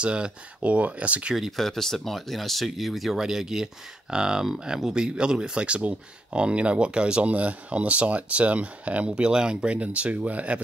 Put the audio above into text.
or a security purpose that might, you know, suit you with your radio gear. And we'll be a little bit flexible on, you know, what goes on the site, and we'll be allowing Brendan to advertise.